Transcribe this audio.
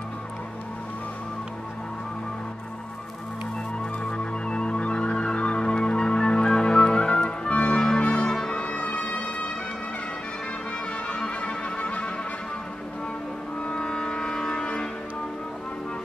(no speech)